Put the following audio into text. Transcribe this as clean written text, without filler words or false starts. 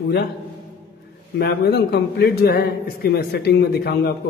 पूरा। मैं आपको एकदम कंप्लीट जो है इसकी मैं सेटिंग में दिखाऊंगा आपको।